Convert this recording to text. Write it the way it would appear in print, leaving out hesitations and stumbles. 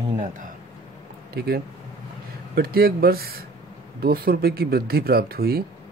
महीना था। ठीक है, प्रत्येक वर्ष 200 रुपये की वृद्धि प्राप्त हुई।